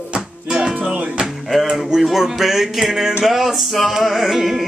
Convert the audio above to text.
Yeah, totally. And we were baking in the sun.